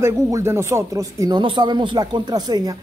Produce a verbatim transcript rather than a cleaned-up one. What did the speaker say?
De Google de nosotros y no nos sabemos la contraseña.